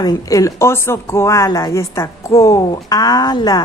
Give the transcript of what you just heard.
El oso koala, ahí está, koala.